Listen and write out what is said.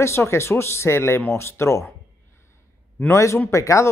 Eso Jesús se le mostró. No es un pecado.